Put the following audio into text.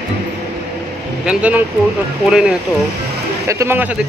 Ganda ng kulay na ito, oh. Ito mga sadik.